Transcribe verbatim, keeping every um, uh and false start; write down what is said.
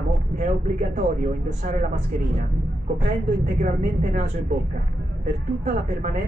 Che è obbligatorio indossare la mascherina, coprendo integralmente naso e bocca, per tutta la permanenza.